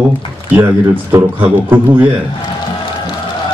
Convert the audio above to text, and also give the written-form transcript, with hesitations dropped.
이야기를 듣도록 하고 그 후에.